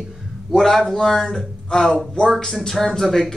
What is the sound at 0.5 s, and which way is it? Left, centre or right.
Speech, centre.